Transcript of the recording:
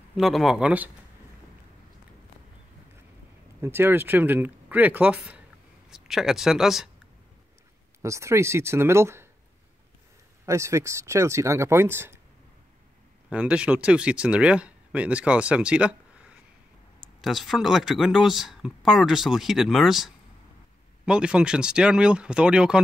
Not a mark on it. Interior is trimmed in grey cloth, checkered centres. There's three seats in the middle, Isofix child seat anchor points, an additional two seats in the rear, making this car a 7-seater. It has front electric windows and power adjustable heated mirrors, multifunction steering wheel with audio